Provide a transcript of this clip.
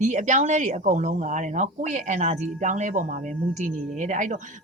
ဒီအပြောင်းလဲတွေအကုန်လုံးကတဲ့နော်ကိုယ့်ရဲ့ energy အပြောင်းလဲပေါ်မှာပဲမူတည်နေတယ်တဲ့။အဲ့တော့